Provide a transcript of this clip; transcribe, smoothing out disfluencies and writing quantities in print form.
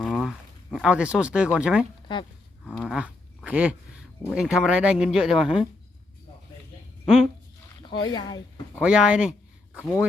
อ๋อ เอาแต่โซ่สเตอร์ก่อนใช่ไหม ครับ อ๋ออ่ะโอเค เอ็งทำอะไรได้เงินเยอะจังวะฮะ ขอยาย ขอยายนี่ขโมย